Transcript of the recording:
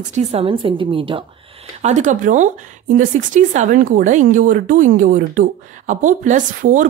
67 centimetre. அதுக்கப்புறம் இந்த 67 கூட இங்கே ஒரு 2, இங்கே ஒரு 2, அப்போது ப்ளஸ் 4.